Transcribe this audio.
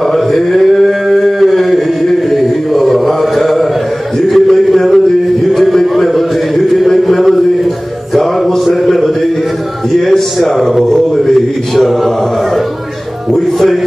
Hey, you can make melody, you can make melody, you can make melody. God wants that melody. Yes, God, we thank